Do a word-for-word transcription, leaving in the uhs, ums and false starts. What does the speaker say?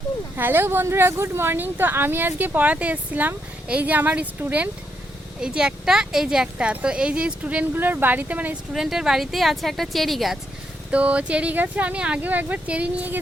Hello বন্ধুরা, good morning. তো আমি আজকে পড়াতে এসেছিলাম, এই যে আমার স্টুডেন্ট, এই যে একটা, এই যে একটা। তো এই যে স্টুডেন্টগুলোর বাড়িতে, মানে স্টুডেন্টের বাড়িতেই আছে একটা চেরি গাছ। তো চেরি গাছে আমি আগেও একবার চেরি নিয়ে গেছি।